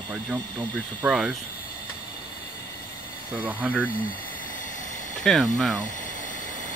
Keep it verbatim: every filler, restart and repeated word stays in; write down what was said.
If I jump, don't be surprised. It's at a hundred and ten now.